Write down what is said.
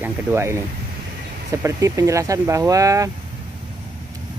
Yang kedua ini. Seperti penjelasan bahwa